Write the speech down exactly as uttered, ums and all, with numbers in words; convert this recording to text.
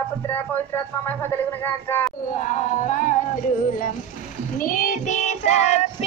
పుత్ర పవిత్రాత్మ మహిమ కలుగును గాక. పాత్రులం నీతి తప్పి.